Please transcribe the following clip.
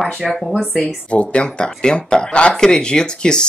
Compartilhar com vocês. Vou tentar. Acredito que